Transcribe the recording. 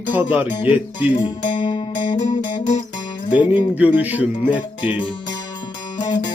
Kadar yetti. Benim görüşüm netti.